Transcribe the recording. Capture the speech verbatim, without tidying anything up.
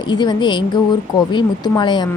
இது வந்து எங்கள் ஊர் கோவில் முத்துமாலையம்மன்.